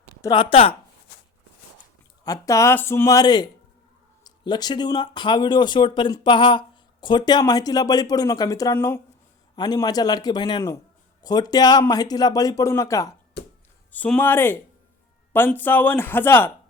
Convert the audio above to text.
तर आता आता सुमारे, लक्ष देऊन हा व्हिडिओ शेवटपर्यंत पहा, खोट्या माहितीला बळी पडू नका मित्रांनो आणि माझ्या लाडकी बहिणांनो, खोट्या माहितीला बळी पडू नका. सुमारे 55,000.